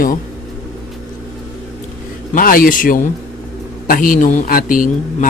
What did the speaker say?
Maayos yung tahi nung ating.